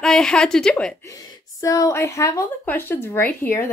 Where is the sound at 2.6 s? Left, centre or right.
Left.